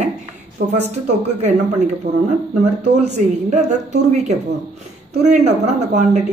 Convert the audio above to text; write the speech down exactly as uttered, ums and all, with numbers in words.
இப்போ ஃபஸ்ட்டு தொக்குக்கு என்ன பண்ணிக்க போகிறோம்னா, இந்த மாதிரி தோல் சீவிக்கிட்டு அதை துருவிக்க போகிறோம். துருவின்ற அப்புறம் அந்த குவான்டிட்டி.